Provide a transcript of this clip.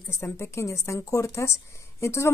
Están pequeñas, están cortas. Entonces